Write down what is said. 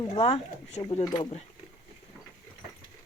Два, все буде добре.